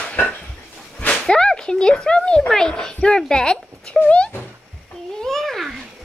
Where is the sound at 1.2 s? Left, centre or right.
Centre.